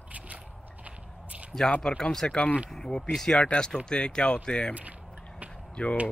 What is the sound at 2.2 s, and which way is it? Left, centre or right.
Speech, left.